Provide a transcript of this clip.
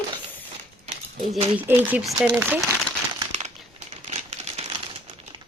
এই যে এই চিপসটা এনেছি।